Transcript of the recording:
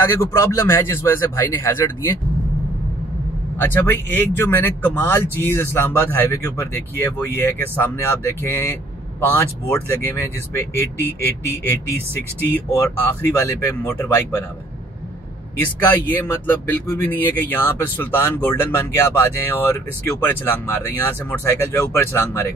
आगे कोई प्रॉब्लम है जिस वजह से भाई ने हैजर्ड दिए। अच्छा भाई, एक जो मैंने कमाल चीज इस्लामाबाद हाईवे के ऊपर देखी है वो ये है कि सामने आप देखें 5 बोर्ड लगे हुए हैं जिसपे 80, 80, 80, 60 और आखिरी वाले पे मोटर बाइक बना हुआ है। इसका ये मतलब बिल्कुल भी नहीं है कि यहाँ पर सुल्तान गोल्डन बन के आप आ जाएं और इसके ऊपर छलांग मार रहे हैं, यहाँ से मोटरसाइकिल जो है ऊपर छलांग मारेगा।